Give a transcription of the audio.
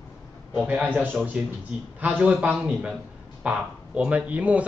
我可以按一下手写笔记，它就会帮你们把我们萤幕上。